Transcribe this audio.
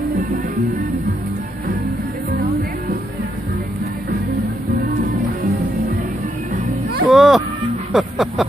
Whoa!